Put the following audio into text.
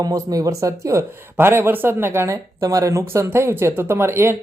કમોસમી વરસાદ થયો, ભારે વરસાદના કારણે તમારે નુકસાન થયું છે, તો તમારે એ